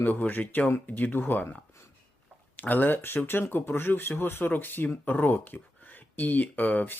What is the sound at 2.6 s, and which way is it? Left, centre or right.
Speech, left.